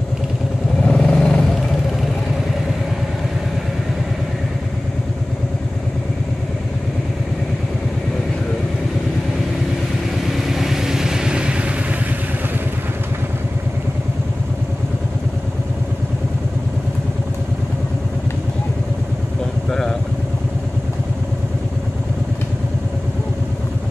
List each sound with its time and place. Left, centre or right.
0.8 s vehicle: centre
10.3 s vehicle: centre